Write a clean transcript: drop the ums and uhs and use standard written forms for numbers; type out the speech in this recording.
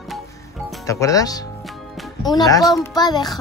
¿Te acuerdas? Una pompa de